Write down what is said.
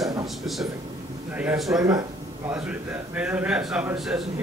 Specifically. And that's what I meant. Well, that's what maybe that's not what it says in here.